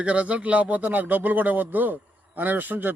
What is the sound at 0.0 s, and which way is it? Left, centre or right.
Speech, right.